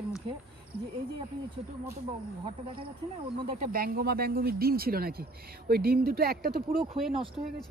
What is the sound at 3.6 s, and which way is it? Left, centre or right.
Speech, right.